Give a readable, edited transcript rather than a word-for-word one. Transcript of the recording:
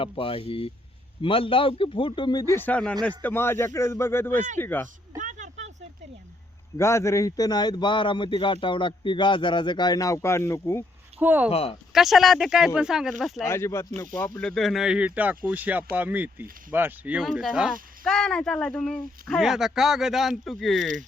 पाही मला दाव की फोटो मी दिसाना नसतं माझ्याकडेच बघत बसते का? गाजर इथं नाहीत, बारामती गाठावं लागती. गाजराचं काय नाव काढ नको. हो. हा. कशाला ते काय पण सांगत बसलाय. अजिबात नको. आपलं धन ही टाकू शापा मिती बस एवढंच. हा. मग काय, हा. काय नाही चाललाय तुम्ही? मी आता कागद आणतो की.